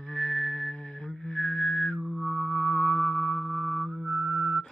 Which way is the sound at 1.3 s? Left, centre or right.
Centre.